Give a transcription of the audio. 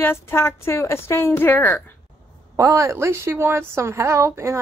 Just talk to a stranger. Well, at least she wants some help, and